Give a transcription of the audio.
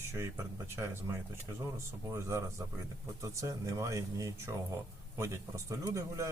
Що і передбачає, з моєї точки зору, з собою зараз заповідник. Бо то це немає нічого. Ходять просто люди, гуляють.